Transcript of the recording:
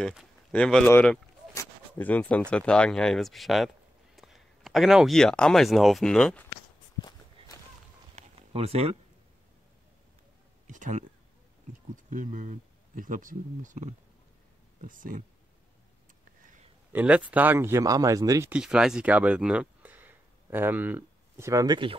Auf jeden Fall, Leute. Wir sehen uns dann in 2 Tagen. Ja, ihr wisst Bescheid. Ah, genau, hier, Ameisenhaufen, ne? Kann man das sehen? Ich kann nicht gut filmen. Ich glaube, so muss man das sehen. In den letzten Tagen hier im Ameisen richtig fleißig gearbeitet, ne? Ich war wirklich